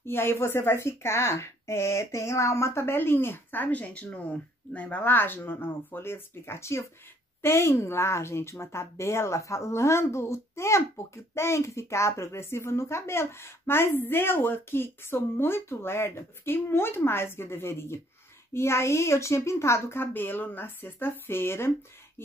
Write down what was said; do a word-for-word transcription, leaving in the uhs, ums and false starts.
E aí você vai ficar, é, tem lá uma tabelinha, sabe, gente, no, na embalagem, no, no folheto explicativo, tem lá, gente, uma tabela falando o tempo que tem que ficar progressivo no cabelo. Mas eu aqui, que sou muito lerda, fiquei muito mais do que eu deveria. E aí, eu tinha pintado o cabelo na sexta-feira.